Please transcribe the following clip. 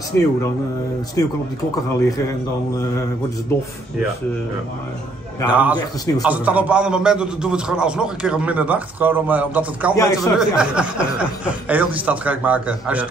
Sneeuw, dan sneeuw kan op die klokken gaan liggen en dan worden ze dof. Dus, ja, echt een sneeuwstorm. Als het dan op een ander moment doet, dan doen we het gewoon alsnog een keer om middernacht. Gewoon omdat het kan. Ja, exact, ja. En heel die stad gek maken. Hartstikke.